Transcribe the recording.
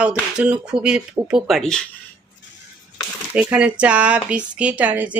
ওদের জন্য খুবই উপকারী। এখানে চা, বিস্কিট আর এই যে।